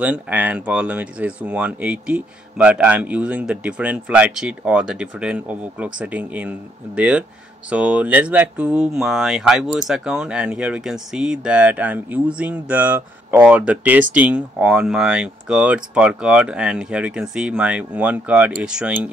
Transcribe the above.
And power limit is 180, but I'm using the different flight sheet or the different overclock setting in there. So let's back to my HiveOS account, and here we can see that I'm using the testing on my cards per card, and here you can see my one card is showing